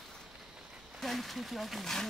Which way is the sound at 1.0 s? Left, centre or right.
Centre.